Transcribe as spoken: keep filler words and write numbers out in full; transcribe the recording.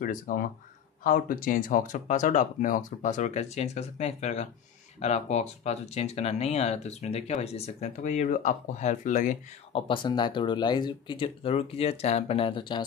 Video सिखाऊंगा how to change hotspot password. आप अपने हॉटस्पॉट पासवर्ड कैसे चेंज कर सकते हैं। फिर अगर अगर आपको hotspot password change करना नहीं आ रहा तो इसमें देखिए वैसे सीख सकते हैं। तो अगर ये वीडियो आपको हेल्पफुल लगे और पसंद आए तो वीडियो लाइक कीजिए ज़रूर कीजिए। चैनल पर नया तो चैनल।